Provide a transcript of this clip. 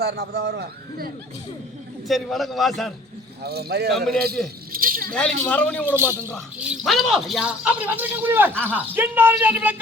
Sir, நான் அப்பதான் வருவேன். சரி வணக்கம், வா சார். அவ்வளோ மரியாதை. கம்யூனிட்டி வேலைக்கு வரவனையும் விட மாட்டேன்றான். மதமோ ஐயா. அப்படி வந்திருக்க கூடியவர். ஆஹா. என்ன?